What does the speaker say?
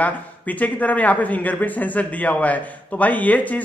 पीछे की तरफ यहाँ पे फिंगरप्रिंट सेंसर दिया हुआ है। तो भाई ये चीज।